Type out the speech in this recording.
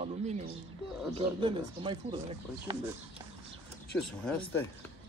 Aluminiu, da, ciordele, că mai fură. Păi ce să mai, asta e.